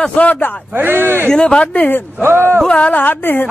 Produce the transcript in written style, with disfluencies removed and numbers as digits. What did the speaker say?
Soo dhacay. Jilib ha dhihin, bu'aala ha dhihin.